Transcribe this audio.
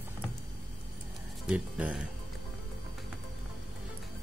ยึดเลย